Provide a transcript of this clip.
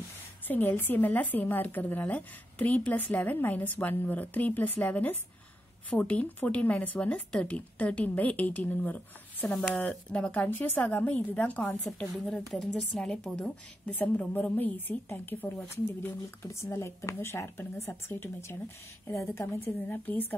So இங்கே LCM எல்லாம் சேமாக இருக்கிறதுனால 3 plus 11 minus 1 வரும். 3 plus 11 is 14, 14 minus 1 is 13, 13 by 18 வரும். ஸோ நம்ம கன்ஃபியூஸ் ஆகாமல் இதுதான் கான்செப்ட் அப்படிங்கிறது தெரிஞ்சிருச்சுனாலே போதும். இந்த சம் ரொம்ப ரொம்ப easy. Thank you for வாட்சிங். இந்த வீடியோ உங்களுக்கு பிடிச்சிருந்தா லைக் பண்ணுங்கள், ஷேர் பண்ணுங்கள், subscribe to my channel. ஏதாவது கமெண்ட்ஸ் இருந்ததுன்னா ப்ளீஸ்.